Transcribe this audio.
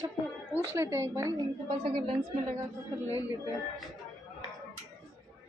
अच्छा, पूछ लेते हैं एक बार उनके पास, अगर लेंस मिलेगा तो फिर ले लेते हैं।